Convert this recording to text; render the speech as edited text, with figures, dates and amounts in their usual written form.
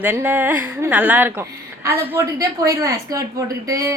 என்ன நல்லா இருக்கும். அதை போட்டுக்கிட்டே போயிடுவேன். ஸ்கர்ட் போட்டுக்கிட்டு.